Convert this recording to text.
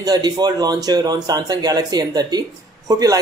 The default launcher on Samsung Galaxy M30. Hope you like.